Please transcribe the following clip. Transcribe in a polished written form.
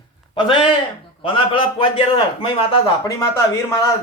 પછી પના પેલા પોચ દિવસ હકમઈ માતા, ઝાપડી માતા, વીર માતા.